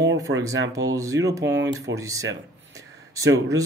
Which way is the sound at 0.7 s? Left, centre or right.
Centre.